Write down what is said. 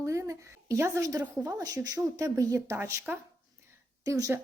І я завжди рахувала, що якщо у тебе є тачка, ти вже